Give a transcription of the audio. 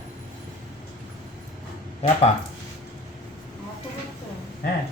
Kaya pa. হ্যাঁ।